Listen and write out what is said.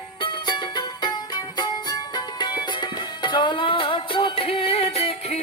চলার পথে দেখি।